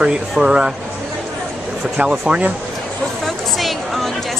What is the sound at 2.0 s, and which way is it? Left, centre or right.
Speech, centre.